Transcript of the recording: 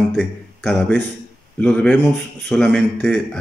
Cada vez lo debemos solamente a